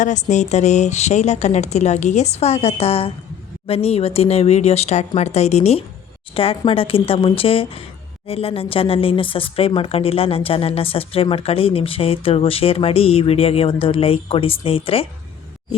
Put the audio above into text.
ಸ್ನೇಹಿತರೆ, ಶೈಲಾ ಕನ್ನಡತಿ ವ್ಲಾಗಿಗೆ ಸ್ವಾಗತ. ಬನ್ನಿ, ಇವತ್ತಿನ ವಿಡಿಯೋ ಸ್ಟಾರ್ಟ್ ಮಾಡ್ತಾ ಇದ್ದೀನಿ. ಸ್ಟಾರ್ಟ್ ಮಾಡೋಕ್ಕಿಂತ ಮುಂಚೆ ಎಲ್ಲ ನನ್ನ ಚಾನಲ್ನ ಇನ್ನೂ ಸಬ್ಸ್ಕ್ರೈಬ್ ಮಾಡ್ಕೊಂಡಿಲ್ಲ, ನನ್ನ ಚಾನಲ್ನ ಸಬ್ಸ್ಕ್ರೈಬ್ ಮಾಡ್ಕೊಳ್ಳಿ, ನಿಮ್ಮ ಸ್ನೇಹಿತರಿಗೂ ಶೇರ್ ಮಾಡಿ, ಈ ವಿಡಿಯೋಗೆ ಒಂದು ಲೈಕ್ ಕೊಡಿ ಸ್ನೇಹಿತರೆ.